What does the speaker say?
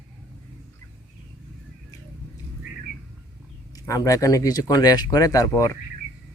আমরা এখানে কিছুক্ষণ রেস্ট করে তারপর।